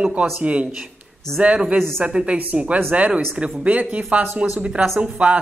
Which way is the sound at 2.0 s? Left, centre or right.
Right.